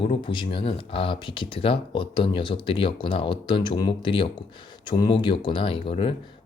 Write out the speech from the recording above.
보시면은 아, 빅히트가 어떤 녀석들이었구나, 어떤 종목이었구나, 이거를.